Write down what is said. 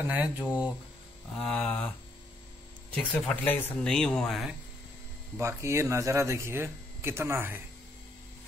है जो ठीक से फर्टिलाइजेशन नहीं हुआ है। बाकी ये नज़ारा देखिए कितना है।